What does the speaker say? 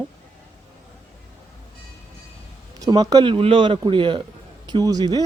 So மக்கள் உள்ளே வரக்கூடிய க்யூஸ் இது.